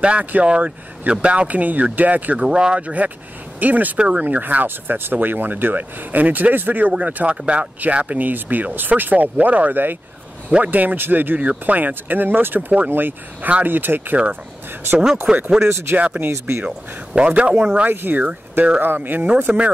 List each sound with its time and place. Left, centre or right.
0.0 s speech: right
2.4 s speech: centre
3.0 s speech: right
15.3 s speech: centre
15.6 s speech: right
16.0 s speech: right
16.3 s speech: right
16.6 s speech: right
17.8 s speech: right